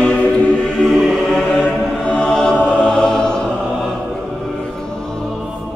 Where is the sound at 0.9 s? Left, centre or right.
Centre.